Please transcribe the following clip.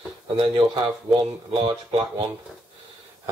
And then you'll have one large black one.